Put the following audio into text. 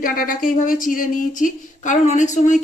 ডাঁটাটাকে এইভাবে চিড়ে নিয়েছি, কারণ অনেক সময়।